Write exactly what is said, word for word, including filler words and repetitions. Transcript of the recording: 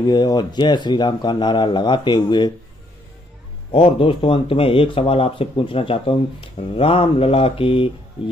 हुए और जय श्री राम का नारा लगाते हुए। और दोस्तों, अंत में एक सवाल आपसे पूछना चाहता हूँ, रामलला की।